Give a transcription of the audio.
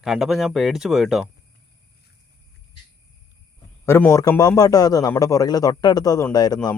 കണ്ടപ്പോൾ ഞാൻ പേടിച്ചു പോയിട്ടോ. ഒരു മൂർഖൻ പാമ്പാട്ടോ അത്. നമ്മുടെ പുറകിൽ തൊട്ടടുത്ത് അതുണ്ടായിരുന്നു.